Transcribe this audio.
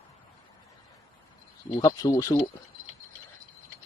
สู้ครับ สู้ สู้